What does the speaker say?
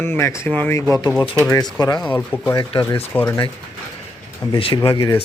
ম্যাক্সিমামই গত বছর রেস করা, অল্প কয়েকটা রেস করে নাই, বেশিরভাগই রেস।